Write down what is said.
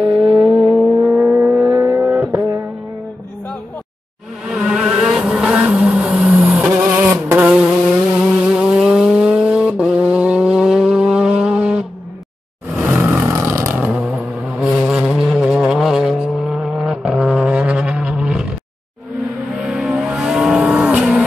(no speech)